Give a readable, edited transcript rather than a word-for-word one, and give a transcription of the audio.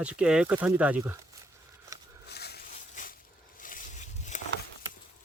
아주 깨끗합니다, 아직은.